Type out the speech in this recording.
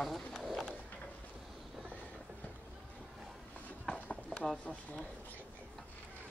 Attention.